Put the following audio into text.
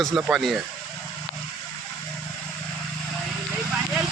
कसलं पाणी आहे.